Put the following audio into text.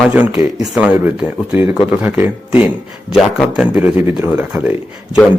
মহাজনকে ইসলামের বিরুদ্ধে উত্তেজিত করতে থাকে। 3, জাকাত দান বিরোধী বিদ্রোহ দেখা দেয়, যেমন।